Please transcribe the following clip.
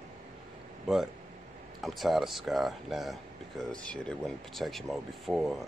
But I'm tired of Sky now because shit, it went in protection mode before.